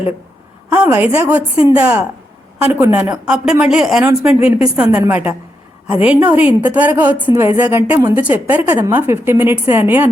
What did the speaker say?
వైజాగ్ వచ్చిందా అనుకున్నాను. అప్పుడే మళ్ళీ అనౌన్స్మెంట్ వినిపిస్తుంది అనమాట. అదేంటో ఇంత త్వరగా వచ్చింది వైజాగ్ అంటే, ముందు చెప్పారు కదమ్మా 50 minutes అని.